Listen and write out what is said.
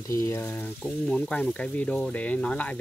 Thì cũng muốn quay một cái video để nói lại.